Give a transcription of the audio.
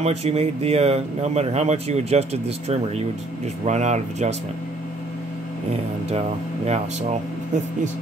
Much you made the, no matter how much you adjusted this trimmer, you would just run out of adjustment. And yeah, so these.